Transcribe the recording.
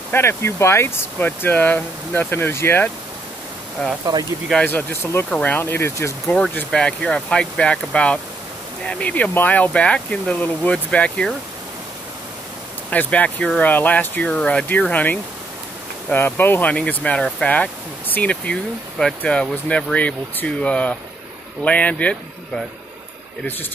Had a few bites, but nothing as yet. I thought I'd give you guys just a look around. It is just gorgeous back here. I've hiked back about maybe a mile back in the little woods back here. I was back here last year deer hunting, bow hunting as a matter of fact. Seen a few, but was never able to land it. But it is just